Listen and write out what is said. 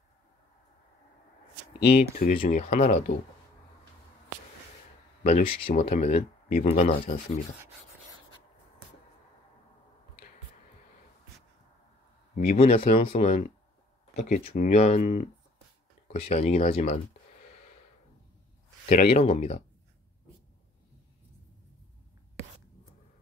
이 두 개 중에 하나라도 만족시키지 못하면 미분 가능하지 않습니다. 미분의 선형성은 딱히 중요한 것이 아니긴 하지만 대략 이런 겁니다.